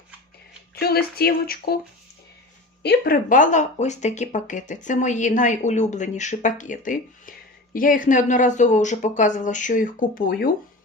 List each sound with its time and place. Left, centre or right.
0.8 s speech: left
2.8 s speech: left